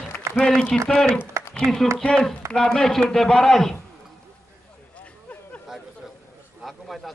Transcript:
Felicitări și succes la meciul de baraj!